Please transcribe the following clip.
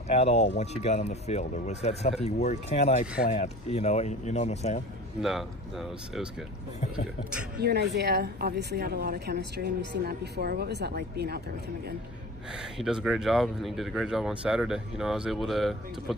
At all once you got on the field, or was that something you were, can I plant? You know what I'm saying? No, it was good. It was good. You and Isaiah obviously had a lot of chemistry, and you've seen that before. What was that like being out there with him again? He does a great job, and he did a great job on Saturday. You know, I was able to put